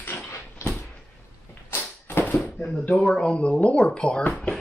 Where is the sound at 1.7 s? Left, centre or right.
Left.